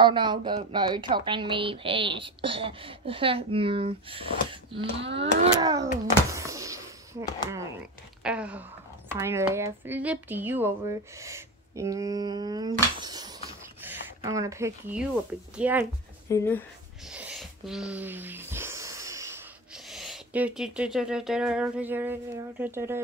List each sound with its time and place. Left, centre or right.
0.0 s speech: centre
6.3 s a sound: centre
8.2 s speech: centre
16.3 s speech: centre
17.1 s speech: centre